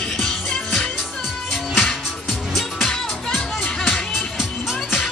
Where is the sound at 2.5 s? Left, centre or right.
Centre.